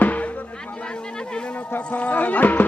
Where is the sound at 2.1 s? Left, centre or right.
Left.